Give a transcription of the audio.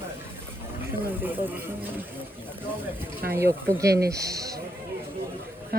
Şuna bir bakayım. Ha, yok, bu geniş.